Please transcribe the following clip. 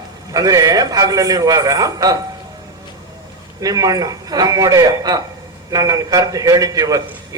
ಅಂದ್ರೆ ಬಾಗಿಲಲ್ಲಿರುವಾಗ ನಿಮ್ಮಣ್ಣ, ನಮ್ಮ ಒಡೆಯ ನನ್ನನ್ನು ಕರೆದು ಹೇಳಿದ್ದು ಇವತ್ತು.